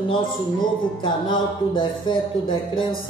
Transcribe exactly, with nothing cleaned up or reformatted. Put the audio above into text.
Nosso novo canal Tudo é Fé, Tudo é Crença.